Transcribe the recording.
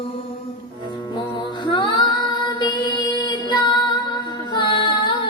Mahabidya.